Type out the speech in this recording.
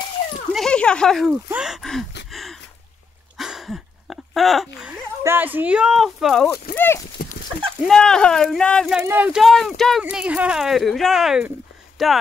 Neo! That's your fault. No, no, no, no, don't, Neo, don't.